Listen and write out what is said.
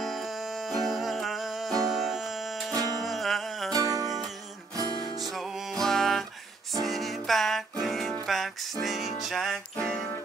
So I sit back, lay backstage acting.